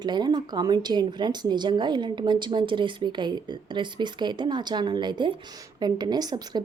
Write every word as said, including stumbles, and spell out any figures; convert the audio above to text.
నాకు కామెంట్ చేయండి ఫ్రెండ్స్. నిజంగా ఇలాంటి మంచి మంచి రెసిపీకి రెసిపీస్కి అయితే నా ఛానల్ అయితే వెంటనే సబ్స్క్రైబ్.